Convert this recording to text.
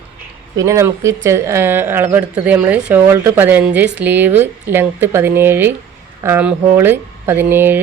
പിന്നെ നമുക്ക് അളവെടുത്തത് നമ്മൾ shoulder 15, sleeve length 17, arm hole 17.